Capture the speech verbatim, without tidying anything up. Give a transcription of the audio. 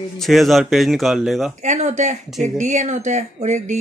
छः हज़ार पेज निकाल लेगा। एन होता है, एक डी एन होता है और एक डी।